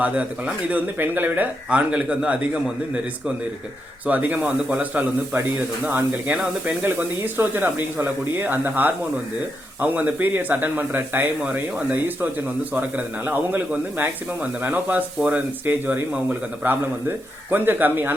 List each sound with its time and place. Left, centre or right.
0.0 s speech: centre
4.0 s speech: centre